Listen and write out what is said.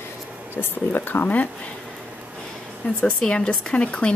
Just leave a comment. And so see, I'm just kind of cleaning.